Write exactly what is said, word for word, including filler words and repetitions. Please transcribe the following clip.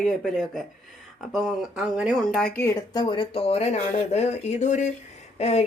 കറിവേപ്പിലയൊക്കെ. അപ്പോൾ അങ്ങനെ ഉണ്ടാക്കിയെടുത്ത ഒരു തോരനാണിത്. ഇതൊരു.